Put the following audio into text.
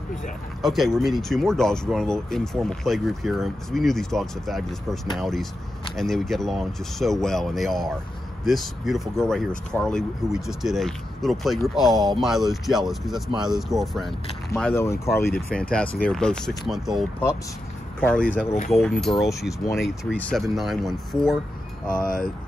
Okay, we're meeting two more dogs. We're going a little informal play group here because we knew these dogs had fabulous personalities and they would get along just so well, and they are. This beautiful girl right here is Carly, who we just did a little play group. Oh, Milo's jealous because that's Milo's girlfriend. Milo and Carly did fantastic. They were both 6-month-old pups. Carly is that little golden girl. She's 1837914.